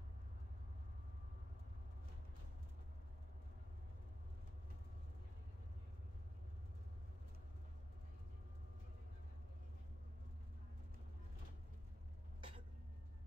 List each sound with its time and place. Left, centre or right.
12.4 s cough: centre